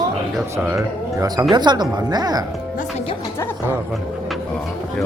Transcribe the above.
삼겹살. 야, 삼겹살도 많네. 나 삼겹 가짜가. 그래.